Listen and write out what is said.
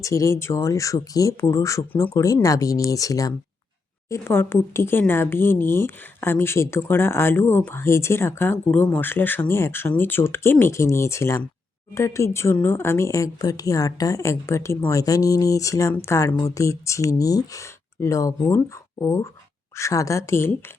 ছেড়ে জল শুকিয়ে পুরো শুকনো করে নাবিয়ে নিয়েছিলাম। এরপর পুরটিকে নাবিয়ে নিয়ে আমি সেদ্ধ করা আলু ও ভেজে রাখা গুঁড়ো মশলার সঙ্গে একসঙ্গে চটকে মেখে নিয়েছিলাম। পরোটাটির জন্য আমি এক বাটি আটা, এক বাটি ময়দা নিয়ে নিয়েছিলাম। তার মধ্যে চিনি, লবণ ও সাদা তেল।